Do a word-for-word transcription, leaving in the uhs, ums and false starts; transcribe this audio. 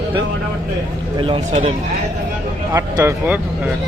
এই লঞ্চ ছাড়ে আটটার পর।